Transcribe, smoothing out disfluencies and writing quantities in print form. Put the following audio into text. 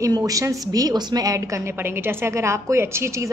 Emotions भी उसमें add करने पड़ेंगे। जैसे अगर आप कोई अच्छी चीज़।